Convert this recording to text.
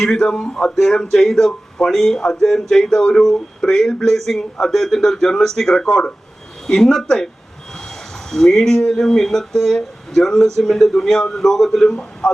ജീവിതം, അദ്ദേഹം ചെയ്ത പണി, അദ്ദേഹം ചെയ്ത ഒരു ട്രെയിൽ ബ്ലേസിംഗ്, അദ്ദേഹത്തിന്റെ ഒരു ജേർണലിസ്റ്റിക് റെക്കോർഡ് ഇന്നത്തെ മീഡിയയിലും ഇന്നത്തെ ജേർണലിസമിന്റെ ദുനിയാ ലോകത്തിലും.